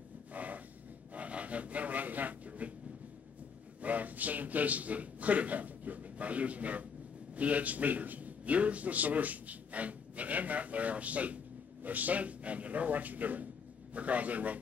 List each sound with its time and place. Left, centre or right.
0.3 s snort: right
1.1 s speech: right
3.8 s a man's voice: right